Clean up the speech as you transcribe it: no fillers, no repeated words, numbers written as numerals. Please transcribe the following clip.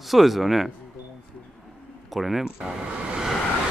そうですよね。これね。